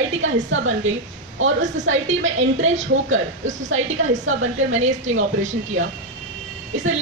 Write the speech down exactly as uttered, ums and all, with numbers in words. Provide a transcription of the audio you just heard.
का हिस्सा बन गई और उस सोसाइटी में एंट्रेंच होकर, उस सोसाइटी का हिस्सा बनकर मैंने ये स्टिंग ऑपरेशन किया। इसे।